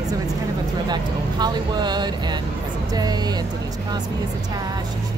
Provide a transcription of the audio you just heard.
So it's kind of a throwback to old Hollywood and present day, and Denise Crosby is attached, and she